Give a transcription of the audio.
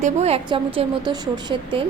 দেবো 1 চামচের মতো সর্ষের তেল।